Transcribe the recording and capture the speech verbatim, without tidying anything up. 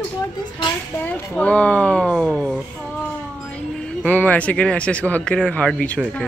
Got this heart bag for me. Wow. Oh, मम्मा ऐसे करें, ऐसे इसको हग करें और हार्ट बीच में रखें।